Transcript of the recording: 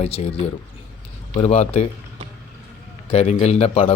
ചെയ്തു തരും. ഒരു ഭാഗത്ത് കരിങ്കല്ലിന്റെ പടവ്.